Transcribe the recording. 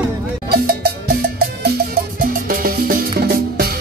(no speech)